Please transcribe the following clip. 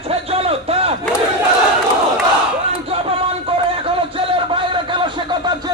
জনতা। কোরআনকে অপমান করে এখনো জেলের বাইরে কেন সে কথা।